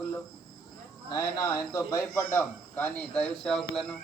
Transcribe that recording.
నాయన ఎంతో భయపడ్డాం, కానీ దైవ సేవకులను.